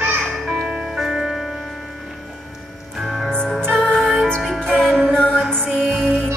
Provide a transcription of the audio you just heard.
Sometimes we cannot see.